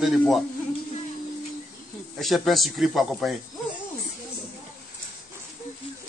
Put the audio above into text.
De boire. Et pain sucré pour accompagner.